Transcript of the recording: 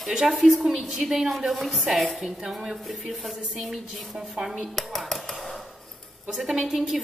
Eu já fiz com medida e não deu muito certo, então eu prefiro fazer sem medir conforme eu acho. Você também tem que